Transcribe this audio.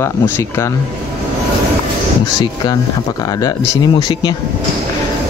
Musikan. Musikan, apakah ada di sini musiknya?